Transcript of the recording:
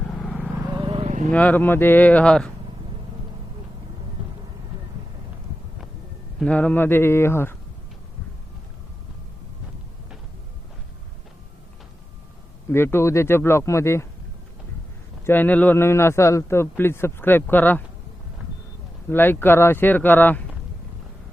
नर्मदे हर, नर्मदे हर. भेटू उद्याच्या ब्लॉगमध्ये. चॅनलवर नवीन असाल तर प्लीज सबस्क्राईब करा, लाईक करा, शेअर करा.